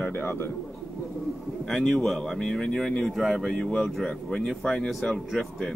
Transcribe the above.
Or the other. And you will. I mean, when you're a new driver, you will drift. When you find yourself drifting,